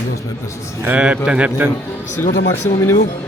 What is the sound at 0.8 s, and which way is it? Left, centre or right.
Speech, centre.